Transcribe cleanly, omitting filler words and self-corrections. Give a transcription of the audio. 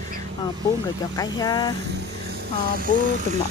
Pub nkawd cov qaib thiab pub tus maum.